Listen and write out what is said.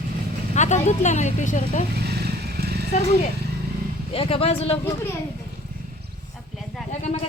आता धुतला नाही T shirt. सरकून घे एका बाजूला हो. आपल्या एकामेका.